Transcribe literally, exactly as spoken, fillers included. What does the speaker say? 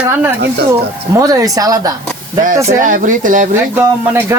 রান্নার কিন্তু মজা হয়েছে আলাদা, দেখতেছেন একদম মানে।